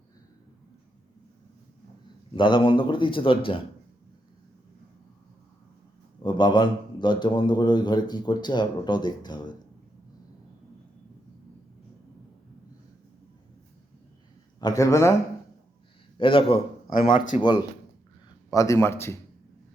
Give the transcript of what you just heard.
দাদা বন্ধ করে দিয়েছে দরজা। ও বাবান দরজা বন্ধ করে ওই ঘরে কি করছে আর ওটাও দেখতে হবে। আর খেলবে না? এ দেখো আমি মারছি বল, পা দিয়ে মারছি।